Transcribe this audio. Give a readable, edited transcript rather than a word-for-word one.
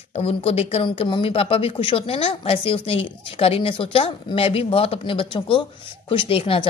उनको देखकर उनके मम्मी पापा भी खुश होते हैं ना, ऐसे उसने शिकारी ने सोचा मैं भी बहुत अपने बच्चों को खुश देखना चाहता।